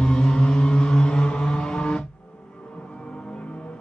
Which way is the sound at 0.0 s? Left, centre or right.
Centre.